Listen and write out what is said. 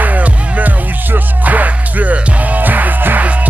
Now he's just cracked that. He was.